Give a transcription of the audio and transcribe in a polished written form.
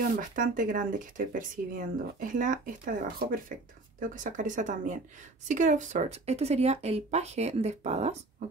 Bastante grande que estoy percibiendo. Es esta de abajo, perfecto. Tengo que sacar esa también. Seeker of Swords. Este sería el paje de espadas.